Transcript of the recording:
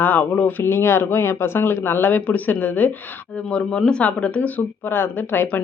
அவ்வளோ ஃபில்லிங்காக இருக்கும். என் பசங்களுக்கு நல்லாவே பிடிச்சிருந்தது. அது மொறு மொறுன்னு சாப்பிட்றதுக்கு சூப்பராக இருந்து. ட்ரை பண்ணி.